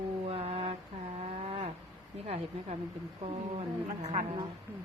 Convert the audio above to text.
วค่ะ นี่ค่ะเห็นไหมคะมันเป็นก้อน มันขัดเนาะ